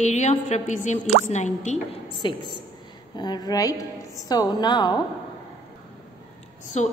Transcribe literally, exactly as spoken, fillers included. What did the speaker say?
Area of trapezium is ninety-six, uh, right? So now, so